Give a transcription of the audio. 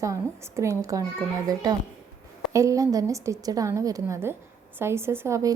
ആണ് സ്ക്രീനിൽ കാണിക്കുന്നത് കേട്ടോ. എല്ലാം തന്നെ സ്റ്റിച്ചഡ് ആണ് വരുന്നത്. സൈസസ്.